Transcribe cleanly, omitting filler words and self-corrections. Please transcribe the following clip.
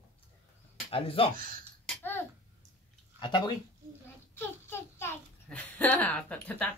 علیزان. عطا بگی.